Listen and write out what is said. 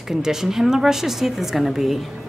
Condition him to brush his teeth is going to be